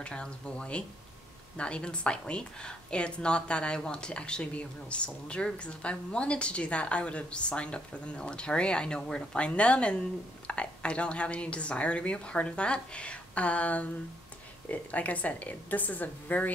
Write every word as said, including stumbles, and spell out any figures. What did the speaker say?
Trans boy, not even slightly. It's not that I want to actually be a real soldier, because if I wanted to do that, I would have signed up for the military. I know where to find them, and I, I don't have any desire to be a part of that. Um, it, like I said, it, this is a very